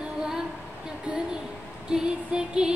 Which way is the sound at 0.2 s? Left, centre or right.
Centre.